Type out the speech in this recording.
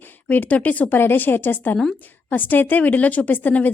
వీటితోటి super idea share చేస్తాను. First అయితే వీడియోలో చూపిస్తున్న.